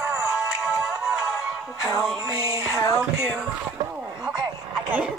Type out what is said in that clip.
Help me help you. No. Okay, I get it.